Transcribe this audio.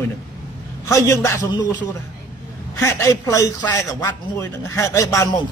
ហ្នឹងហើយយើងដាក់សំណួរសួរថាហេតុអីផ្លូវខ្សែក្រវ៉ាត់មួយហ្នឹងហេតុអីបានមក?